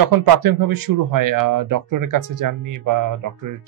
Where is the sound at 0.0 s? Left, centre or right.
Right.